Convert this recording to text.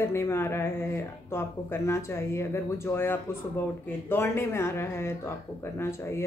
करने में आ रहा है तो आपको करना चाहिए। अगर वो जॉय आपको सुबह उठ के दौड़ने में आ रहा है तो आपको करना चाहिए।